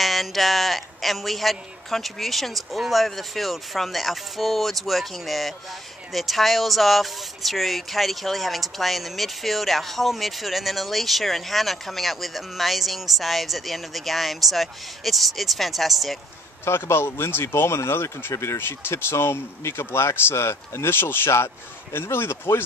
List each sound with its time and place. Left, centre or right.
0.0 s speech: centre
16.6 s speech: left
18.3 s speech: left
18.7 s speech: left